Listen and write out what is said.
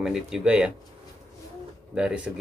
Recommended juga ya. Dari segi